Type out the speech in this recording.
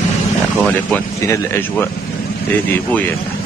Aqa-wem الإخوان, tina d الأجواء di Buyafa.